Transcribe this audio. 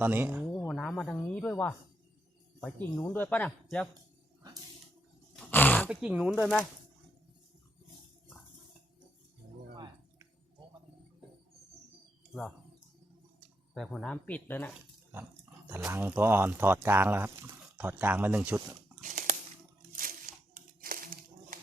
ตอนนี้ โอ้โหน้ำมาทางนี้ด้วยว่ะ ไปกิ่งนู้นด้วยป่ะน่ะเจี๊ยบ น้ำไปกิ่งนู้นด้วยไหม เหรอ แต่หัวน้ำปิดเลยนะ ตะลังตัวอ่อนถอดกลางแล้วครับ ถอดกลางมาหนึ่งชุด